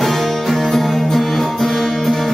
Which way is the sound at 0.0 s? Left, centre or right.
Centre.